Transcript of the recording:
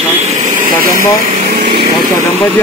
Kadamba.